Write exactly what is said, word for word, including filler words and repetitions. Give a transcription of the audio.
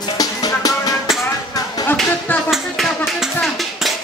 Pakita, pakita, pakita.